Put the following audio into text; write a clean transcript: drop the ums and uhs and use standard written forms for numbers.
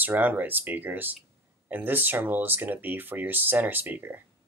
Surround right speakers, and this terminal is going to be for your center speaker.